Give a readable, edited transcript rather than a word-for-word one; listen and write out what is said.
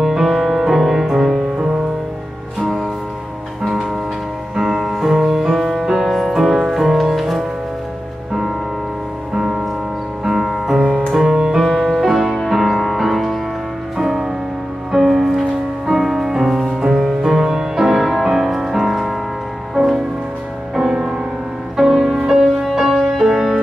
(no speech)